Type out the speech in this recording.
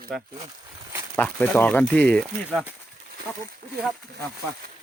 ไปต่อกันที่ มีดละ ครับผมพี่ครับ อ่ะไป